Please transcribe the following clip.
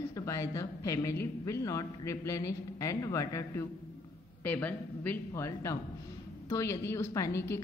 By the family will not replenished and water table will fall down. तो यदि उस पानी की